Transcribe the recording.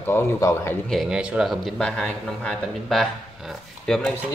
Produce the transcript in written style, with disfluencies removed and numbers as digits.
Có nhu cầu hãy liên hệ ngay số là 0932 052 893. Thì hôm nay xin.